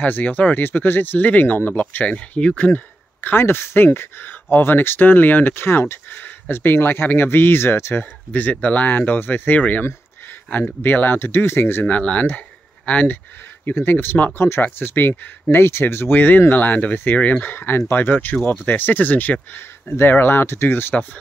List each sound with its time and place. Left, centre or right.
0.0 s speech: left
2.0 s speech: centre; by 5.9 s left
6.0 s speech: left
8.0 s speech: left
11.8 s speech: left
13.7 s speech: left
17.6 s speech: left